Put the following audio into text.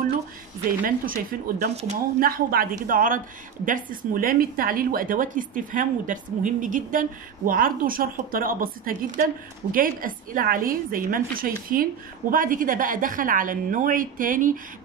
كله زي ما أنتم شايفين قدامكم اهو نحو. بعد كده عرض درس اسمه لام التعليل وأدوات الاستفهام، ودرس مهم جدا وعرضه وشرحه بطريقة بسيطة جدا، وجايب أسئلة عليه زي ما أنتم شايفين. وبعد كده بقى دخل على النوع الثاني.